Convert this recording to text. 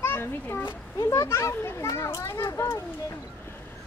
見て見て。